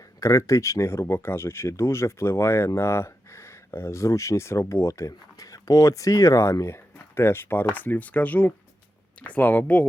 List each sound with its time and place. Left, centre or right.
0.2 s speech: left; by 9.8 s centre